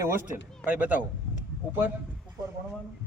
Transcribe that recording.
Hostel ભાઈ બતાવો ઉપર. ઉપર ભણવાનું.